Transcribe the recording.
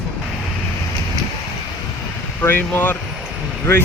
Braemar.